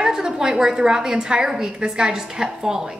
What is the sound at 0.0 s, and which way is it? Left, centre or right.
A woman's voice, centre.